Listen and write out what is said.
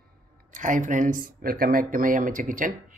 Hi friends, welcome back to my Ammachi kitchen.